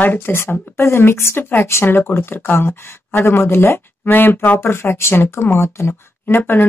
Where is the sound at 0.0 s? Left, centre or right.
Left.